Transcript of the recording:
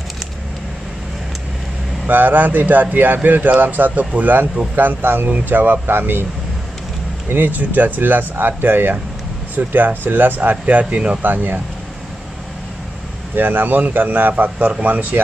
Barang tidak diambil dalam 1 bulan bukan tanggung jawab kami. Ini sudah jelas ada ya, sudah jelas ada di notanya. Ya, namun karena faktor kemanusiaan.